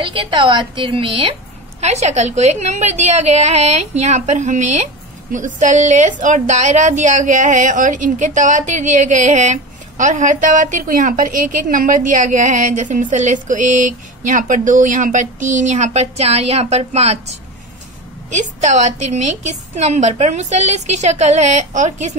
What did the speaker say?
के तवातिर में हर शक्ल को एक नंबर दिया गया है। यहाँ पर हमें मुसल्लस और दायरा दिया गया है और इनके तवातिर दिए गए हैं और हर तवातिर को यहाँ पर एक एक नंबर दिया गया है। जैसे मुसल्लस को 1, यहाँ पर 2, यहाँ पर 3, यहाँ पर 4, यहाँ पर 5। इस तवातिर में किस नंबर पर मुसल्लस की शक्ल है और किस